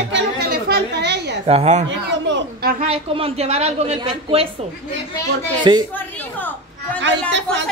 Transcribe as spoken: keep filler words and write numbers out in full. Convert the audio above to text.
Es que lo que le falta a ellas. Ajá. Es como, ajá, es como llevar algo en el pescuezo. Porque sí. Corrijo. Ahí te falta.